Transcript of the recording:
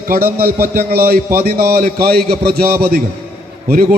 കടന്നൽ പറ്റങ്ങളായി 14 കായിക പ്രജാപതികൾ. ഒരു.